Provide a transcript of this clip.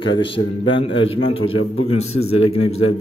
Kardeşlerim, ben Ercüment Hoca. Bugün sizlere yine güzel